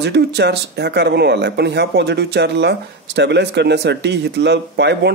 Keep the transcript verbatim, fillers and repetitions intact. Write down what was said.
Positive charge ह्या कार्बनवर आलाय, पण ह्या पॉझिटिव्ह चार्जला स्टॅबिलाइज करण्यासाठी इथला पाय बॉन्ड.